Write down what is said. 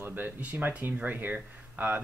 Little bit. You see my teams right here.